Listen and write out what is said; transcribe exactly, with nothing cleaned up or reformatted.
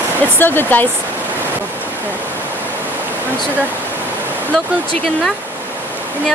It's so good, guys. Okay. The local chicken na.